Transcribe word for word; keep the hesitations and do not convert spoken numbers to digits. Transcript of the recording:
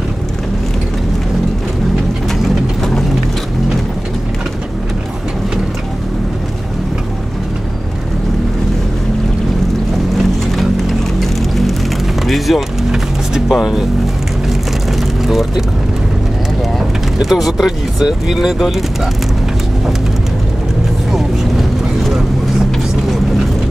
Везем Степане тортик. Ну да. Это уже традиция от Вильной доли. Да. Все уже, проезжаем в село.